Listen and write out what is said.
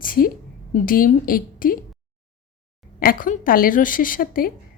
ডিম একটি। এখন তালের রসের সাথে।